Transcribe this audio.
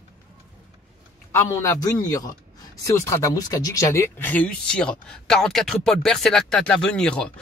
À mon avenir. C'est Nostradamus qui a dit que j'allais réussir. 44 rue Paul Bert, c'est l'acte de l'avenir.